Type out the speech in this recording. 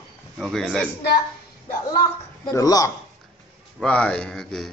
Okay, This is the lock. The lock. Right. Okay.